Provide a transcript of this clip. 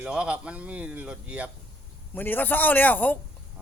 ล้อครับ มันมีรถเหยียบ มื้อนี้เขาเซาเอาแล้วเขา